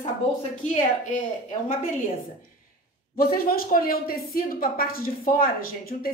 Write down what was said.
Essa bolsa aqui é uma beleza. Vocês vão escolher um tecido para a parte de fora, gente, um tecido.